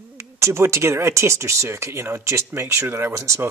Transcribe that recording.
To put together a tester circuit, you know, just make sure that I wasn't smoking.